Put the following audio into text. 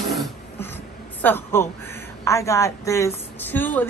So I got this two of